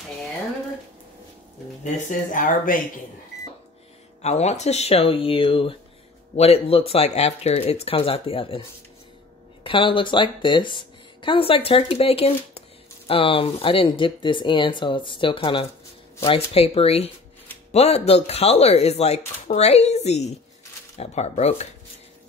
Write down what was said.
And this is our bacon. I want to show you what it looks like after it comes out the oven. Kind of looks like this. Kind of looks like turkey bacon. I didn't dip this in, so it's still kind of rice papery. But the color is like crazy. That part broke.